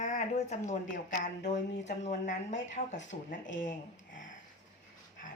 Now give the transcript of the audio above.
5 ด้วยจำนวนเดียวกัน โดยมีจำนวนนั้นไม่เท่ากับ0นั่นเอง ผ่าน